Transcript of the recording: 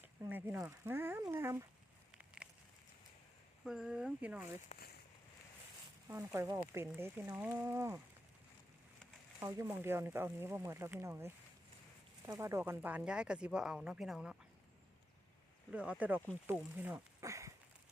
ข้างในพี่น้องงามงาม เบิ่งพี่น้องเลย อ้อนข่อยเว่าเป็นเด้พี่น้อง เอาอยู่หมองเดียวนี่ก็เอานี้บ่หมดแล้วพี่น้องเลย แต่ว่าดอกกันบานย้ายก็สิบ่เอาเนาะพี่น้องเนาะ เลือกเอาแต่ดอกตุ่มๆพี่น้อง